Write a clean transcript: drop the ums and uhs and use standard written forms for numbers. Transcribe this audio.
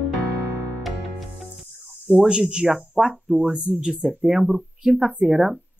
Hoje, dia 14 de setembro, quinta-feira,